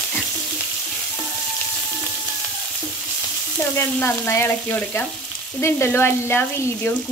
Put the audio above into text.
നമുക്ക് നന്നായി ഇളക്കി കൊടുക്കാം. ഇതുണ്ടല്ലോ എല്ലാ വീഡിയോയും.